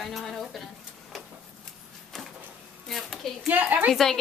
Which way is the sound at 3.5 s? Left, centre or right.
Right.